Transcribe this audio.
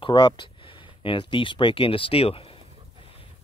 Corrupt, and thieves break in to steal.